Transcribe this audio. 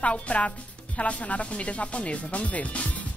O prato relacionado à comida japonesa. Vamos ver.